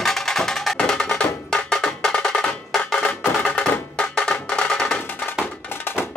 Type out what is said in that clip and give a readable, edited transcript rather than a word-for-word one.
(no speech)